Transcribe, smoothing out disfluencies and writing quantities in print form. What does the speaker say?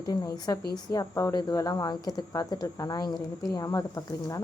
நைஸாக பேசி அப்பாவோட இதுவெல்லாம் வாங்கிக்கிறதுக்கு பார்த்துட்டு இருக்கானா, எங்கள் ரெண்டு பேரும் ஏமாத்த பார்க்குறீங்களான்னு.